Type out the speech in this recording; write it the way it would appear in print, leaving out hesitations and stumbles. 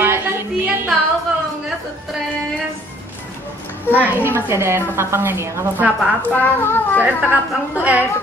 Kasian tahu kalau nggak stres. Nah, ini masih ada air ketapangnya nih ya, nggak apa-apa. Nggak apa-apa. Air ketapang tuh air.